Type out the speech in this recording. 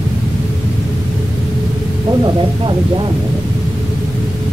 Oh, no, that's part of John of it.